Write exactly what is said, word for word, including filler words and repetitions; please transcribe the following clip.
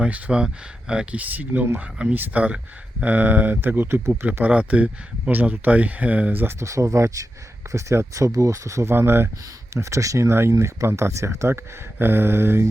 Państwa, jakiś Signum, Amistar, tego typu preparaty można tutaj zastosować. Kwestia, co było stosowane wcześniej na innych plantacjach, tak?